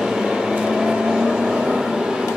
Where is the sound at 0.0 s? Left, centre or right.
Centre.